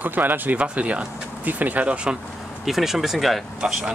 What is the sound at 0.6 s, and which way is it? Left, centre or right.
Speech, centre.